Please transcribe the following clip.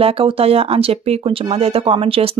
Black అవుతాయా అని చెప్పి కొంచెం మంది అయితే కామెంట్ చేస్తున్నారు.